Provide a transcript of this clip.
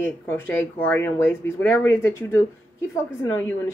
Crochet, gardening, waist beads, whatever it is that you do, keep focusing on you and the